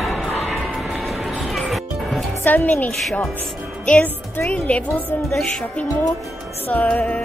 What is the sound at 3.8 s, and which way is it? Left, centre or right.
Speech, centre.